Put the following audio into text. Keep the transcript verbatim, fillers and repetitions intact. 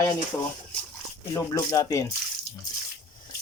Ayan ito, ilublob natin.